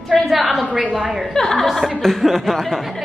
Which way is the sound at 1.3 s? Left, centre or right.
Centre.